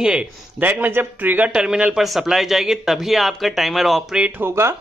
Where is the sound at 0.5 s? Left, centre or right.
Right.